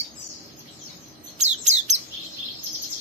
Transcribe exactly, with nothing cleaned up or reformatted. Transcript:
(no speech)